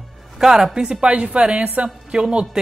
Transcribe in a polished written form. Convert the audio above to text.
Cara, a principal diferença que eu notei